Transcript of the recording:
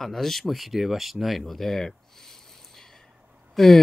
ずしも比例はしないので、